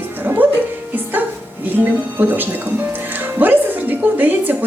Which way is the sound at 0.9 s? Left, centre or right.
Right.